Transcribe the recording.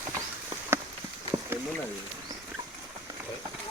ఏమున్నది?